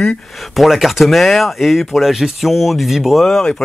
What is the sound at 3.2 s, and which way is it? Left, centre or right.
Speech, centre.